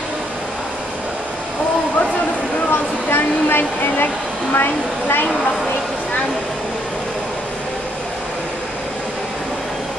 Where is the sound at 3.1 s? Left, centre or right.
Left.